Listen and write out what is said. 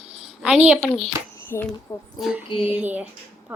आणि हे पण घे, हे. ओके. हे.